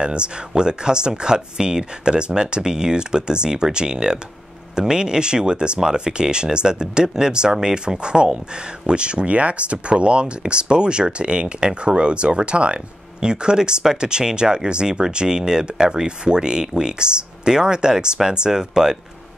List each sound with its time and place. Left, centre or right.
0.0 s speech: right